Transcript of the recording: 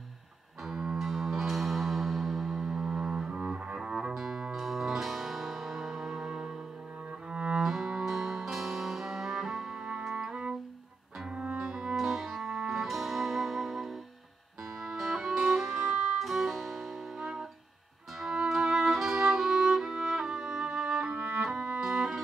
(no speech)